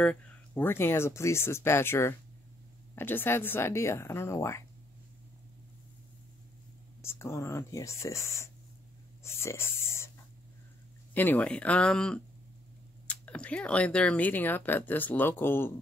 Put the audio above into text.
Working as a police dispatcher. I just had this idea. I don't know why. What's going on here, sis? Sis. Anyway, apparently they're meeting up at this local